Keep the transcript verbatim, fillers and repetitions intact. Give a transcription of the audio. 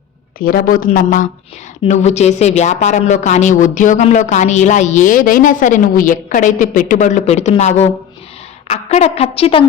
తీరబోతుందమ్మా. నువ్వు చేసే వ్యాపారంలో కానీ, ఉద్యోగంలో కానీ, ఇలా ఏదైనా సరే నువ్వు ఎక్కడైతే పెట్టుబడులు పెడుతున్నావో అక్కడ ఖచ్చితంగా.